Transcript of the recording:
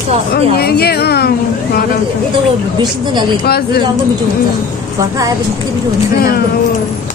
उता बिर्सिन्छ नि अलिक। हजुर। यहाँको मिठो हुन्छ, भर्खर आएपछि त्यति मिठो हुँदैन यहाँको।